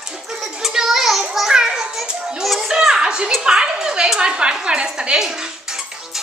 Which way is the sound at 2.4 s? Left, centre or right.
Centre.